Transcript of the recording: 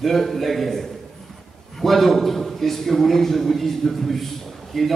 De la guerre. Quoi d'autre? Qu'est-ce que vous voulez que je vous dise de plus? Qui est